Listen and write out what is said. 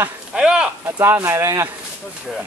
係喎。阿渣嚟靚啊！